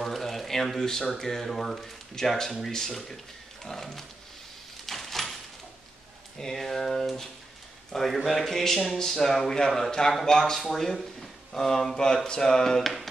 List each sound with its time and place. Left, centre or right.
0.1 s speech: centre
4.8 s a sound: centre
6.3 s speech: centre